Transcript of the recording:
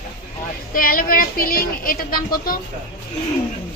তো aloe vera peeling, এটার দাম কত?